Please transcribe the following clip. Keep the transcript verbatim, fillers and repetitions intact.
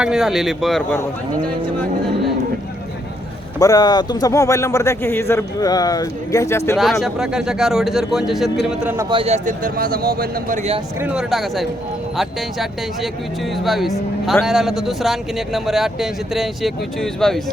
मागणी झालेली. बर बर बर बरं, तुमचा मोबाईल नंबर द्या की ही जर अं, घ्यायचे असतील तर अशा कोणाला. प्रकारच्या कारवडी जर कोणत्या शेतकरी मित्रांना पाहिजे असतील तर माझा मोबाईल नंबर घ्या, स्क्रीनवर टाका साहेब, अठ्ठ्याऐंशी अठ्ठ्याऐंशी एकवीस चोवीस बावीस. हा नाही राहिला तर दुसरा आणखीन एक नंबर आहे, अठ्ठ्याऐंशी त्र्याऐंशी एकवीस चोवीस बावीस.